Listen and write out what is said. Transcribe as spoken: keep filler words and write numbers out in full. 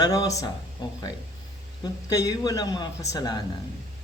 Rosa, okay. Kung kayo'y walang mga kasalanan,